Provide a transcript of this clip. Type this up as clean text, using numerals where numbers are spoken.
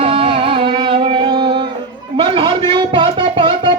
मल्हार देव पाहता पाहता.